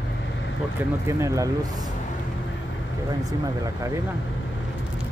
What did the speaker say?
Porque no tiene la luz que va encima de la cabina.